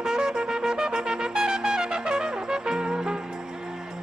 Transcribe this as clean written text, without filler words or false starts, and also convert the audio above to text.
(no speech)